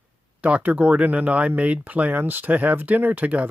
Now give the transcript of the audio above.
Dr. Gordon and I made plans to have dinner together.